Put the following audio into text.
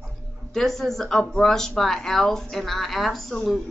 This is a brush by e.l.f. and I absolutely